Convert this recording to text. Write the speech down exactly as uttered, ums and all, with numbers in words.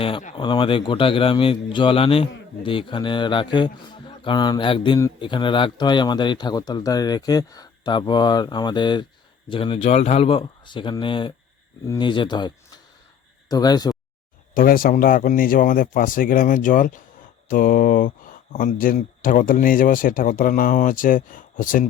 আমাদের গোটা গ্রামে জল আনে, দিয়ে এখানে রাখে, কারণ একদিন এখানে রাখতে হয় আমাদের এই ঠাকুরতলাটা রেখে তারপর আমাদের যেখানে জল ঢালবো সেখানে নিয়ে যেতে হয়। তো গাইস তো গাইস আমরা এখন নিয়ে যাবো আমাদের পাশের গ্রামের জল। তো যে ঠাকুরতলা নিয়ে যাবো সেই ঠাকুরতলার নাম হচ্ছে হোসেন।